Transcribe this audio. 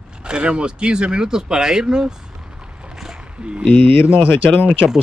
Tenemos 15 minutos para irnos. Y irnos a echarnos un chapuzón.